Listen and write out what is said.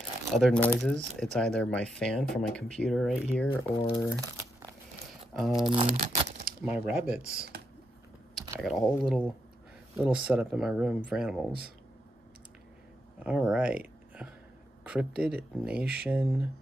Other noises, it's either my fan for my computer right here or my rabbits. I got a whole little setup in my room for animals. All right, Cryptid Nation.